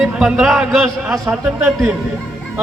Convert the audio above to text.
15 August हा स्वातंत्र्य दिन.